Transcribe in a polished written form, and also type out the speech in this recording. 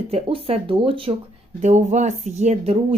У садочок, де у вас є друзі.